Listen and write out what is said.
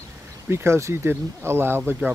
because he didn't allow the